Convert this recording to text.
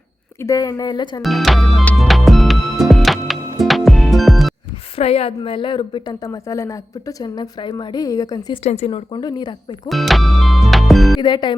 ಇದೇ ಎಣ್ಣೆಯಲ್ಲೇ ಚೆನ್ನಾಗಿ ಫ್ರೈ ಆದಮೇಲೆ ರುಬ್ಬಿಟ್ಟಂಥ ಮಸಾಲೆನ ಹಾಕ್ಬಿಟ್ಟು ಚೆನ್ನಾಗಿ ಫ್ರೈ ಮಾಡಿ, ಈಗ ಕನ್ಸಿಸ್ಟೆನ್ಸಿ ನೋಡಿಕೊಂಡು ನೀರು ಹಾಕಬೇಕು. ಇದೇ ಟೈಮ್.